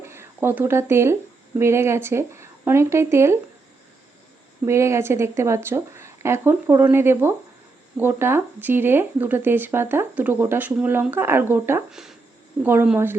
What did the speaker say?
কতটা তেল বেড়ে গেছে, অনেকটাই তেল বেড়ে গেছে দেখতে পাচ্ছ। এখন ফোড়নে দেব গোটা জিরে, দুটো তেজপাতা, দুটো গোটা শুকনো লঙ্কা আর গোটা গরম মশলা।